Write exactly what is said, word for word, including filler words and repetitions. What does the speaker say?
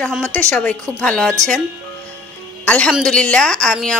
রহমতে সবাই খুব ভালো আছেন। আলহামদুলিল্লাহ, আমিও।